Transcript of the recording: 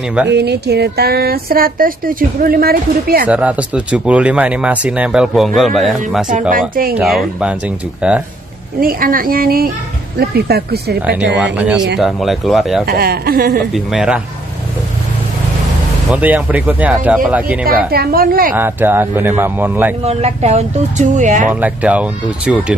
Ini Mbak. Ini di Reta Rp175.000. 175 ini masih nempel bonggol Mbak ya, masih daun bawa pancing, daun pancing juga. Ini anaknya ini lebih bagus daripada nah, ini warnanya ini ya. Sudah mulai keluar ya, udah lebih merah. Untuk yang berikutnya ada apa lagi nih Mbak? Ada Moonlight. Ada aglonema Moonlight. Moonlight daun 7 ya. Moonlight daun 7 di